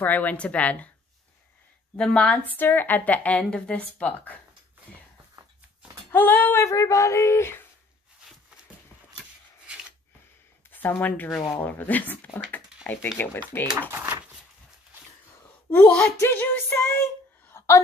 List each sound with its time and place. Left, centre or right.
0.0 s a woman's voice: left
2.0 s a woman's voice: centre
2.5 s a woman's voice: left
6.1 s music: left
6.6 s speech: left
10.7 s a woman's voice: left
13.2 s music: left
13.7 s speech: right
15.8 s a woman's voice: centre
16.2 s music: left
17.6 s a sound: left